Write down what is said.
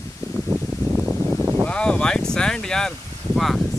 वाह, white sand यार, वाह।